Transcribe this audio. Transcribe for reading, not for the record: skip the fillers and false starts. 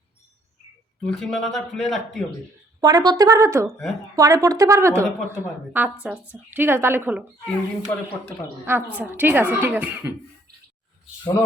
তুলসী মালাটা খুলে রাখতে হবে। পরে পড়তে পারবে তো? হ্যাঁ। পরে পড়তে পারবে তো? পরে পড়তে পারবে। আচ্ছা আচ্ছা, ঠিক আছে, তাহলে খোলো। 3 দিন পরে পড়তে পারবে। আচ্ছা, ঠিক আছে, ঠিক আছে। শোনো।